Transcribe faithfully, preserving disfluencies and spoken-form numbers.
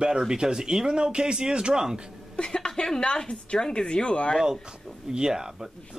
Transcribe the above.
Better because even though Casey is drunk, I am not as drunk as you are. Well, yeah, but.